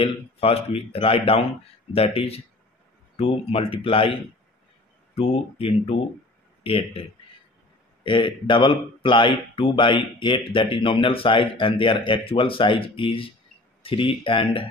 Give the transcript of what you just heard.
First we write down, that is 2 multiply 2 into 8. A double ply 2 by 8, that is nominal size, and their actual size is 3 and